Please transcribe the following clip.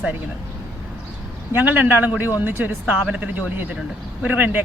സംസാരിക്കുന്നത്. ഞങ്ങൾ രണ്ടാളും കൂടി ഒന്നിച്ചൊരു സ്ഥാപനത്തിൽ ജോലി ചെയ്തിട്ടുണ്ട്, ഒരു റെന്റ്.